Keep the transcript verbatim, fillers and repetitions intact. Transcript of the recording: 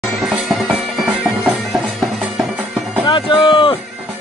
नाचो।